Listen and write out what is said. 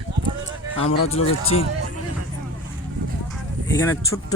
আমরা চলে যাচ্ছি। এখানে ছোট্ট।